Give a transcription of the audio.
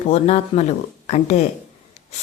పూర్ణాత్మలు అంటే.